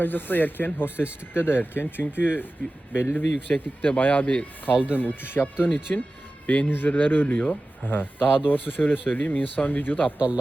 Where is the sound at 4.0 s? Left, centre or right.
Left.